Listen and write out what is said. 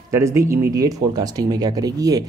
That is the immediate forecasting में क्या करेगी ये?